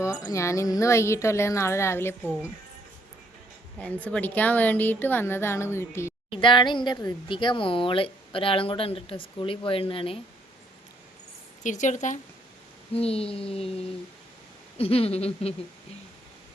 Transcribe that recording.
അപ്പോൾ ഞാൻ ഇന്ന് വൈകിട്ടോ അല്ലെങ്കിൽ നാളെ രാവിലെ പോവും. ഡാൻസ് പഠിക്കാൻ വേണ്ടിയിട്ട് വന്നതാണ് വീട്ടിൽ. ഇതാണ് എന്റെ ഋതിക മോള്. ഒരാളും കൂടെ ഉണ്ട് കേട്ടോ, സ്കൂളിൽ പോയിട്ടാണ്. ചിരിച്ചു കൊടുത്താ. നീ.